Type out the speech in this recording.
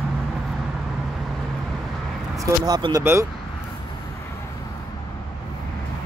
Let's go ahead and hop in the boat.